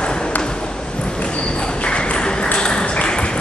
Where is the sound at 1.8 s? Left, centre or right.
Left.